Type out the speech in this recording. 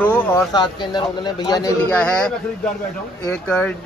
और साथ के अंदर उन्होंने भैया ने लिया है एक।